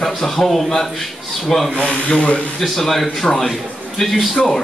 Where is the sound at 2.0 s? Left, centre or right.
Left.